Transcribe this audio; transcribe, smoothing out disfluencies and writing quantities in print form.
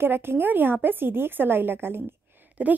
के रखेंगे और यहाँ पे सीधी एक सिलाई लगा लेंगे। तो देखिए।